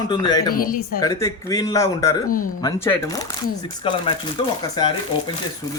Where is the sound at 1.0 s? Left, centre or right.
Centre.